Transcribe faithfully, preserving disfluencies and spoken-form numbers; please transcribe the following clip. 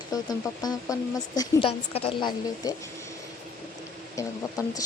होतं. पप्पा पण मस्त डान्स करायला लागले होते. हे बघा, पप्पांना.